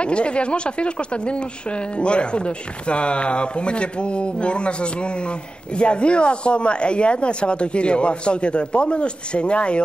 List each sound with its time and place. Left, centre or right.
0.0 s speech: left